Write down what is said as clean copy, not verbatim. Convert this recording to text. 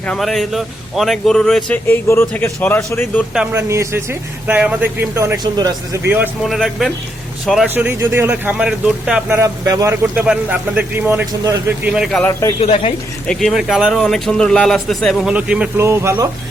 খামারে হলো অনেক গরু রয়েছে, এই গরু থেকে সরাসরি দুধটা আমরা নিয়ে এসেছি, তাই আমাদের ক্রিমটা অনেক সুন্দর আসতেছে। ভিউয়ার্স মনে রাখবেন, সরাসরি যদি হলো খামারের দুধটা আপনারা ব্যবহার করতে পারেন, আপনাদের ক্রিম অনেক সুন্দর আসবে। ক্রিমের কালারটা একটু দেখাই, এই ক্রিমের কালারও অনেক সুন্দর লাল আসতেছে এবং হলো ক্রিমের ফ্লো ভালো।